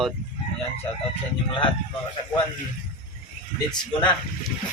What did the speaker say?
Ayan, shout out sa inyong lahat mga kasagwan. Let's go na.